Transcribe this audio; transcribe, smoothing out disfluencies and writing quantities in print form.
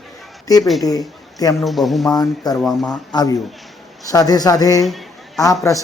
તે પેટે તેમનું બહુમાન કરવામાં આવ્યું. સાથે સાથે આ પ્રસંગે.